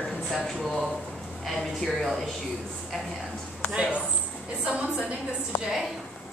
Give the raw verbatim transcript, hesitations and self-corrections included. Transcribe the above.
Conceptual and material issues at hand. Nice. So, Is someone sending this to Jay?